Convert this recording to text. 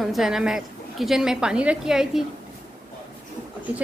है ना, मैं किचन में पानी रख के आई थी। किचन।